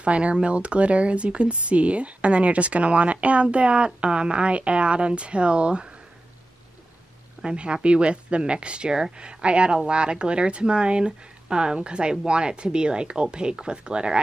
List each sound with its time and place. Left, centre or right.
0.0 s speech: right
7.4 s speech: right